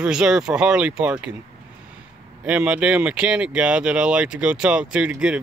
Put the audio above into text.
Reserved for Harley parking. And my damn mechanic guy that I like to go talk to to get